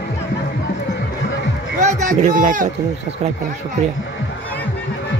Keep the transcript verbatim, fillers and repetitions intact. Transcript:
Video को like करें, channel subscribe करें। शुक्रिया।